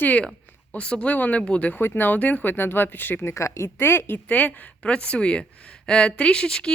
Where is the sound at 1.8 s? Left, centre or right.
Left.